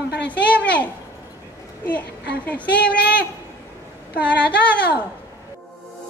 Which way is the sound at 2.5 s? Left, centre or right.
Centre.